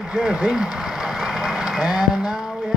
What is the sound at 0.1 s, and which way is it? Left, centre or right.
Speech, centre.